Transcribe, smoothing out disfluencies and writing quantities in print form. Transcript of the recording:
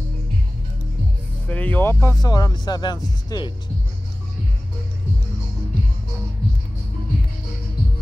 För i Japan så har de så här vänsterstyrt.